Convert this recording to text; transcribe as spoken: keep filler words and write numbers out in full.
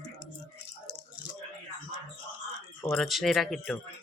Four వచ్చినాయి రా kit.